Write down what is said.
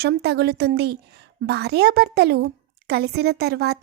తగులుతుంది. భార్యాభర్తలు కలిసిన తర్వాత.